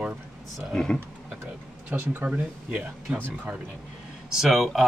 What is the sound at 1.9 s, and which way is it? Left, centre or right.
Speech, right.